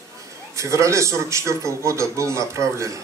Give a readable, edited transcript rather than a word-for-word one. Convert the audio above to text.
В феврале 1944 года был направлен.